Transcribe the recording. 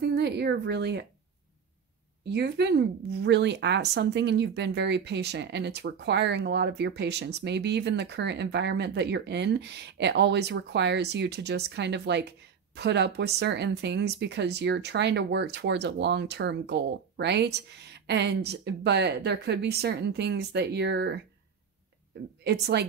That you've been really at something and you've been very patient, and it's requiring a lot of your patience. Maybe even the current environment that you're in, it always requires you to just kind of like put up with certain things because you're trying to work towards a long-term goal, right? But there could be certain things that it's like